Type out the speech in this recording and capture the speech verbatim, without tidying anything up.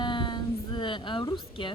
Z ruskie.